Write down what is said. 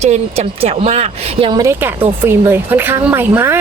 เจนแจ่มแจ๋วมาก ยังไม่ได้แกะตัวฟิล์มเลยค่อนข้างใหม่มา